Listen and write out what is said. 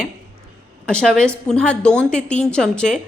अशा वेळेस पुन्हा 2 ते 3 चमचे.